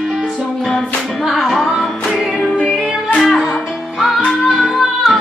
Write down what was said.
Someone's in my heart, feel real love. Oh.